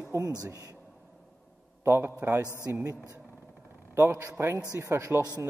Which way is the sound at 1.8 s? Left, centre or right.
Right.